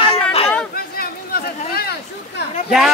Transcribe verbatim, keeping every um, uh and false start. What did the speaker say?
Ya.